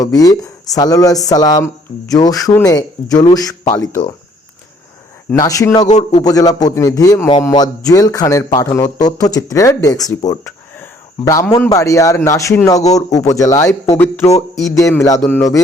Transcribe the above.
নবী সাল্লাল্লাহু সাল্লাম জশুনে জুলুস পালিত। নাসিরনগর উপজেলা প্রতিনিধি মোহাম্মদ জুয়েল খানের পাঠানো তথ্যচিত্রের ডেস্ক রিপোর্ট। ব্রাহ্মণবাড়িয়ার নাসিরনগর উপজেলায় পবিত্র ঈদে মিলাদুন্নবী।